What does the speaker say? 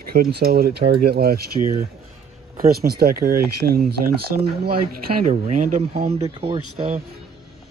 Couldn't sell it at Target last year. Christmas decorations and some like kind of random home decor stuff.